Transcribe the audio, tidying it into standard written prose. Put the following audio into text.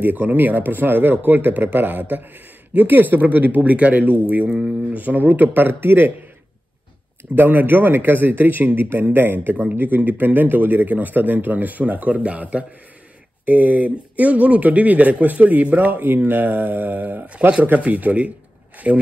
Di economia, una persona davvero colta e preparata. Gli ho chiesto proprio di pubblicare lui, sono voluto partire da una giovane casa editrice indipendente. Quando dico indipendente vuol dire che non sta dentro a nessuna cordata, e ho voluto dividere questo libro in quattro capitoli. È un